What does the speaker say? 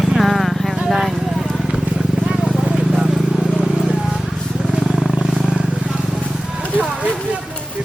ให้มันได้อย่างนี้